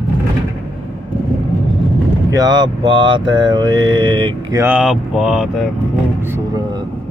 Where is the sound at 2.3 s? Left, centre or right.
Centre.